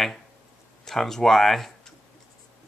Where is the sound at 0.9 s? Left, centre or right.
Centre.